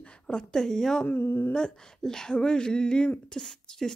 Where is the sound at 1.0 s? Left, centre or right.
Left.